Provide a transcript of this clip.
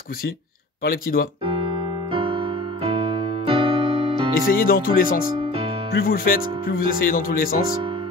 Ce coup-ci, par les petits doigts. Essayez dans tous les sens. Plus vous le faites, plus vous essayez dans tous les sens.